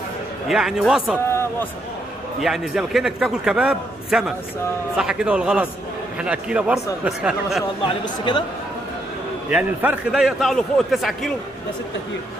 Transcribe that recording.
يعني وسط. وسط. يعني زي ما كأنك بتاكل كباب سمك، صح كده ولا غلط؟ إحنا اكيله برضه. بسم الله ما شاء الله عليه. بص كده. يعني الفرخ ده يقطع له فوق ال 9 كيلو. ده 6 كيلو.